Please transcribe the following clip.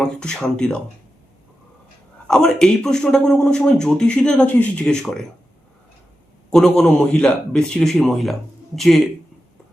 আমাকে একটু শান্তি দাও। আবার এই প্রশ্নটা কোনো কোনো সময় জ্যোতিষীদের কাছে এসে জিজ্ঞেস করে কোনো কোনো মহিলা, বৃশ্চিক রাশির মহিলা, যে